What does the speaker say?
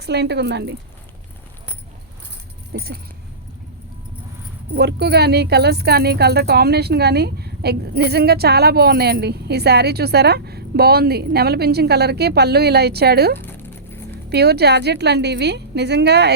ఎక్సలెంట్గా ఉందండి. వర్క్ కానీ, కలర్స్ కానీ, కలర్ కాంబినేషన్ కానీ నిజంగా చాలా బాగున్నాయండి. ఈ శారీ చూసారా, బాగుంది. నెమలి పింఛం కలర్కి పళ్ళు ఇలా ఇచ్చాడు. ప్యూర్ జార్జెట్లు అండి ఇవి నిజంగా.